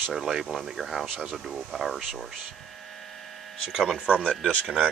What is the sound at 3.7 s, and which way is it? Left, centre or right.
Speech, centre.